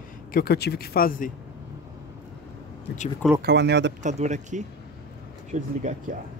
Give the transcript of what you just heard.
Que é o que eu tive que fazer. Eu tive que colocar o anel adaptador aqui. Deixa eu desligar aqui a